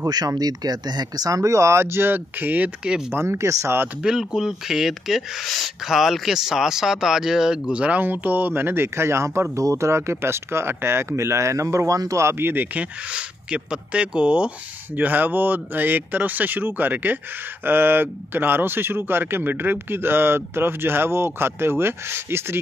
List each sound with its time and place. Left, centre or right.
0.0 s speech: right
2.8 s speech: centre
3.1 s speech: right
4.0 s speech: centre; by 12.6 s right
12.7 s speech: centre; by 22.6 s right